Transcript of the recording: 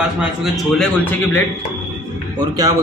पास में आ चुके छोले कुलचे की प्लेट और क्या।